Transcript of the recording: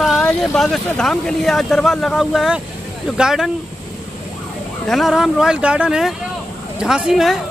आज ये बागेश्वर धाम के लिए आज दरबार लगा हुआ है, जो garden Ghanaram royal garden है झांसी में।